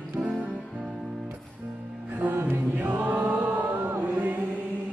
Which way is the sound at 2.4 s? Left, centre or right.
Right.